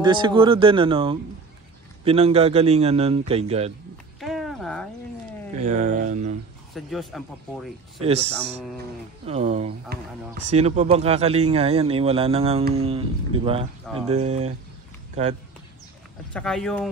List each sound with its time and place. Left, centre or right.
0.0 s speech: centre
4.2 s a sound: centre
5.7 s speech: right
6.7 s speech: centre
8.0 s speech: centre
16.3 s speech: centre